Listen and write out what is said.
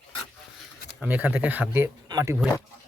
আমি এখান থেকে হাত দিয়ে মাটি ভরে।